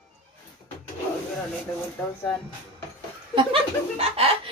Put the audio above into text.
Pero nito 1,000.